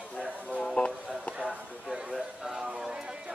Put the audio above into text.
Namo tassa bhagavato.